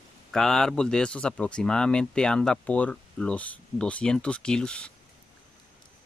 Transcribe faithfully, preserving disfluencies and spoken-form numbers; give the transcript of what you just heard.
Cada árbol de estos aproximadamente anda por los doscientos kilos.